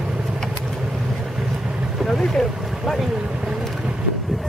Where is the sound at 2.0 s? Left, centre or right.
Centre.